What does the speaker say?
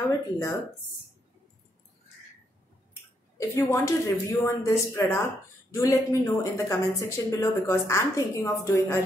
How it looks. If you want a review on this product, do let me know in the comment section below, because I'm thinking of doing a